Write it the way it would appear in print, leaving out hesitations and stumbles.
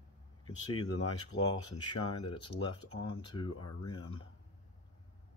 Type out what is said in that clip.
You can see the nice gloss and shine that it's left onto our rim.